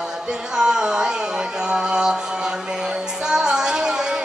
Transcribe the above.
आएगा। हमें साहिल।